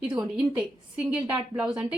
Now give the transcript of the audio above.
ఇదిగోండి, ఇంతే. Single dot blouse అంటే.